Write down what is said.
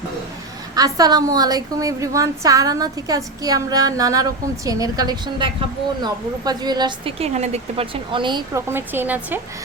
আসসালামু আলাইকুম এভরিওয়ান। চার আনা থেকে আজকে আমরা নানা রকম চেনের কালেকশন দেখাবো নবরূপা জুয়েলার্স থেকে। এখানে দেখতে পাচ্ছেন অনেক রকমের চেন আছে।